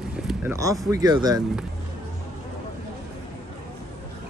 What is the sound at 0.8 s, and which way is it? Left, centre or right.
Speech, centre.